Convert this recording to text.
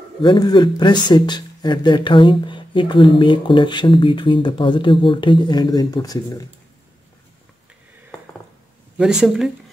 When we will press it at that time, it will make connection between the positive voltage and the input signal. Very simply.